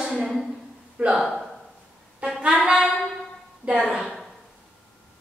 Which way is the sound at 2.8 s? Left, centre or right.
Centre.